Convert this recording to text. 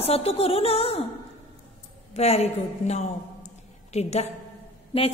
साथ तो करो ना। Very good. Now read the next.